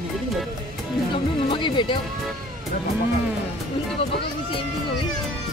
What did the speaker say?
तो अपनी मम्मा के बेटे हो, उनके पापा को भी सेम चीज हो गई।